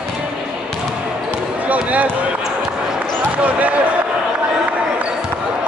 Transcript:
Go, Nev. Go, Nev.